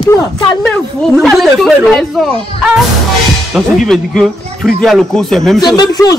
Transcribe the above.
Toi. Calmez-vous, vous avez tous raison. Ah. Donc ce qui veut dire que frites et alloco, c'est la même chose. C'est la même chose.